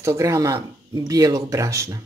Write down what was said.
100 grama bijelog brašna.